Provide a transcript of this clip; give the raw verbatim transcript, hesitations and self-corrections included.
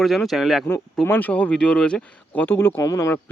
করে জানো, চ্যানেলে এখনও প্রমাণসহ ভিডিও রয়েছে কতগুলো কমন আমরা।